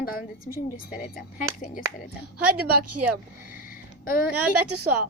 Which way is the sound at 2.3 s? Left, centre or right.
Right.